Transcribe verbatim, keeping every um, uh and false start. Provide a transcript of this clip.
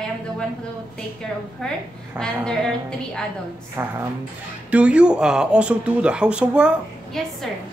I am the one who take care of her, and there are three adults. Um, do you uh, also do the household work? Yes, sir.